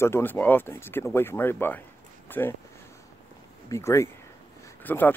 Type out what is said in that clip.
Start doing this more often. Just getting away from everybody. You know what I'm saying? Be great. Sometimes.